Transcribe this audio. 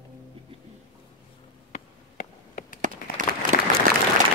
(no speech)